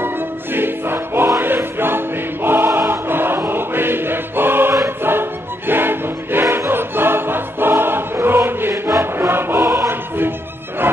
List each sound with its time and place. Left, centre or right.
0.0 s music: right
1.4 s choir: right
5.7 s music: right